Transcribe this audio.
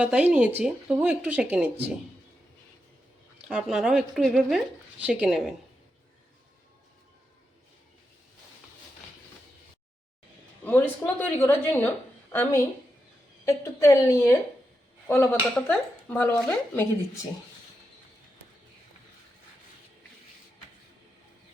পাতাই নিয়েছি, তবু একটু সেঁকে নিচ্ছি। আপনারাও একটু এভাবে সেঁকে নেবেন। মরিচগুলো তৈরি করার জন্য আমি একটু তেল নিয়ে কলা পাতাটাতে ভালোভাবে মেখে দিচ্ছি।